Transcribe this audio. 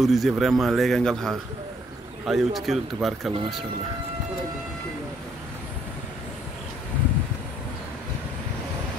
Valoriser vraiment leegal ngal ha yewti keɗol, tabarkallah, machallah.